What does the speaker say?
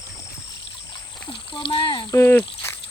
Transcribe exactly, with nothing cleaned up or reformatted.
போமா? ம்.